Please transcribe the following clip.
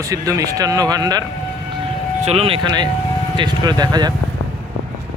প্রসিদ্ধ মিষ্টান্ন ভাণ্ডার। চলুন এখানে টেস্ট করে দেখা যাক।